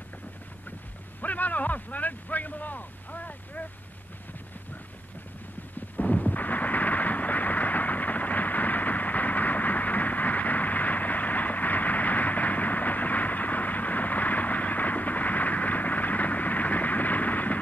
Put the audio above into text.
Put him on a horse, Leonard. Bring him along. All right, sir.